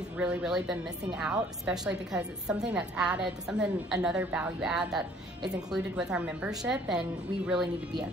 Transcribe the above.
Really, really been missing out, especially because it's something that's added, something, another value add that is included with our membership, and we really need to be at